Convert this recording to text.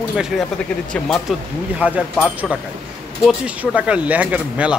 পূর্ণিমা শাড়ি আপনাদেরকে দিচ্ছে মাত্র 2500 টাকায়। 2500 টাকার লেহেঙ্গার মেলা।